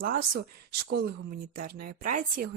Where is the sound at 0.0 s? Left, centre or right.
Right.